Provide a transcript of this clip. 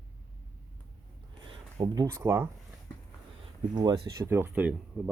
Обдув скла відбувається з чотирьох сторін. Ви